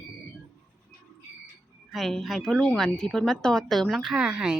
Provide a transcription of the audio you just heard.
ให้พ่อลุงอันที่เพิ่นมาต่อเติมหลังคาให้